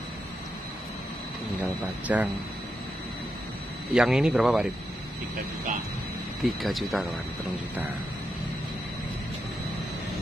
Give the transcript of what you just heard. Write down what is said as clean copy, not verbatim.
Tinggal pajang. Yang ini berapa, Pak Arif? 3 juta. 3 juta kawan, 3 juta.